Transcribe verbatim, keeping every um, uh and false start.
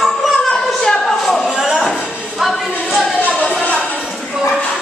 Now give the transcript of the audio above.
Voilà, mon cher, papa. Ma fini, nous.